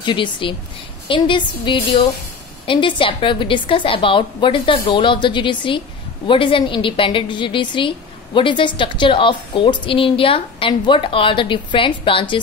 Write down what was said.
Judiciary. In this chapter, we discuss about what is the role of the judiciary, what is an independent judiciary, what is the structure of courts in India, and what are the different branches.